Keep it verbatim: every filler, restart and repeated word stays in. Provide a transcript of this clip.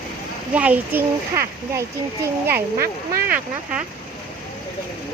ใหญ่จริงค่ะ ใหญ่จริง ๆ ใหญ่มาก ๆ นะคะ